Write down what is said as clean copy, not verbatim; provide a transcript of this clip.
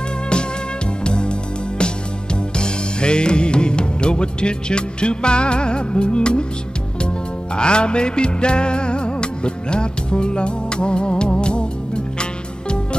Pay no attention to my moods. I may be down, but not for long.